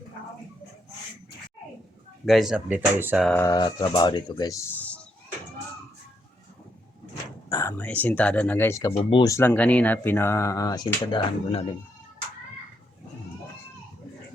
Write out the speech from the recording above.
Guys, update tayo sa trabaho dito, guys. May sintada na, guys. Kabubuhos lang kanina, pinasintadahan ko na rin.